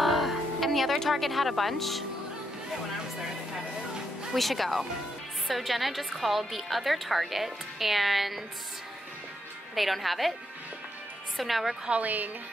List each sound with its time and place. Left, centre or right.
0.0 s speech: centre
4.3 s a woman's voice: centre
9.8 s a woman's voice: centre
11.3 s a woman's voice: centre
12.0 s a woman's voice: right